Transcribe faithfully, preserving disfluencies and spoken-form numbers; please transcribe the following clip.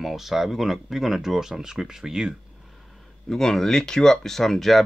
Most High. We're gonna we're gonna draw some scripts for you. We're gonna lick you up with some jab.